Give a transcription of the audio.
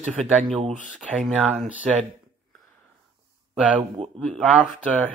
Christopher Daniels came out and said after